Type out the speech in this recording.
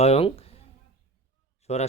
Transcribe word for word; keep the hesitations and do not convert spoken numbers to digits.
স্বয়ং।